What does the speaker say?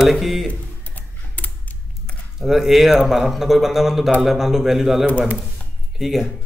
कि अगर ए अपना कोई बंदा मतलब डाल रहा है, मान लो वैल्यू डाल रहा है 1, ठीक है।